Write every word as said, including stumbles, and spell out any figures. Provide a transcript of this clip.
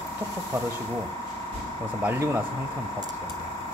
톡톡 바르시고 그래서 말리고 나서 상태 한번 봐보세요.